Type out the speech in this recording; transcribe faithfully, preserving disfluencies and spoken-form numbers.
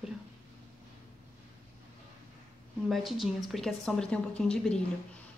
Em batidinhas, porque essa sombra tem um pouquinho de brilho.